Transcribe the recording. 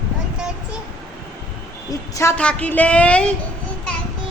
ইচ্ছা থাকিলেই।